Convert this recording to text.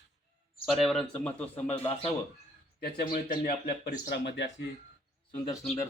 पर्यावरणाचं महत्त्व समजलं असावं, त्याच्यामुळे त्यांनी आपल्या परिसरामध्ये अशी सुंदर सुंदर.